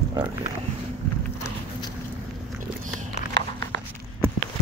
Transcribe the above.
Okay. Just.